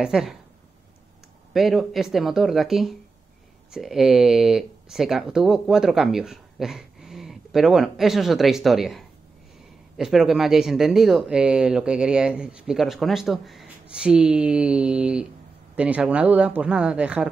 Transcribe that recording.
Pero este motor de aquí se tuvo 4 cambios. Pero bueno, eso es otra historia. Espero que me hayáis entendido lo que quería explicaros con esto. Si tenéis alguna duda, pues nada, dejar.